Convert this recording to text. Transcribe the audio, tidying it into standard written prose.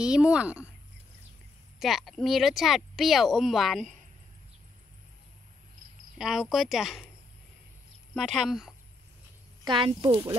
ม่วง จะมีรสชาติเปรี้ยวอมหวาน เราก็จะมาทำการปลูก